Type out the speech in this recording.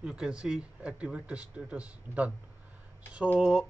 You can see activated status done. So